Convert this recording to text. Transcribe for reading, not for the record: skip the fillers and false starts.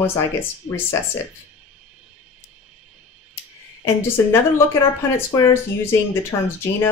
Homozygous recessive. And just another look at our Punnett squares using the terms